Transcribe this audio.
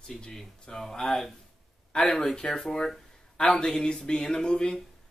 CG. So I didn't really care for it. I don't think it needs to be in the movie.